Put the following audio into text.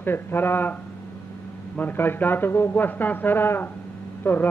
ترا۔ من کش داتگ و گوستاں سرا، تو۔